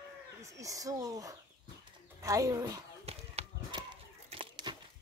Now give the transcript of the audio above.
This is so tiring.